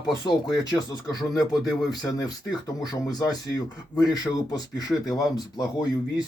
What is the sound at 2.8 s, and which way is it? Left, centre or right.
Speech, left.